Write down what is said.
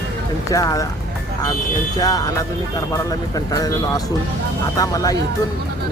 यांच्या अनाधुनिक कारभाराला मी कंटाळलेलो असून आता मला इथून.